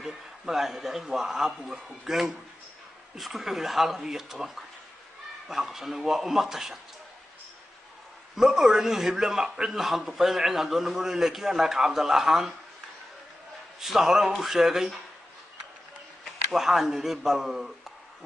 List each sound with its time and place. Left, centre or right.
0.0 s a man's voice: centre
8.4 s a man's voice: centre
13.7 s a man's voice: centre
16.5 s a man's voice: centre